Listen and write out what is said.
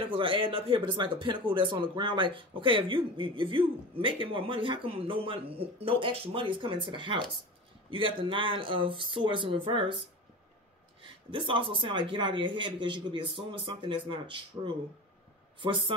Pentacles are adding up here, but it's like a pentacle that's on the ground. Like, okay, if you making more money, how come no money, no extra money is coming to the house? You got the Nine of Swords in reverse. This also sounds like get out of your head, because you could be assuming something that's not true. For some.